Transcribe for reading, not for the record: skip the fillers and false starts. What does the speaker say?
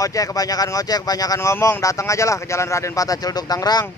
Ngoceh, kebanyakan ngoceh, kebanyakan ngomong, datang aja lah ke Jalan Raden Patah Ciledug Tangerang.